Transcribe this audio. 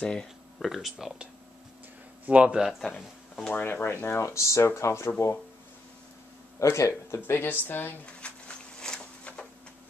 See, Riggers belt. Love that thing. I'm wearing it right now. It's so comfortable. Okay, the biggest thing.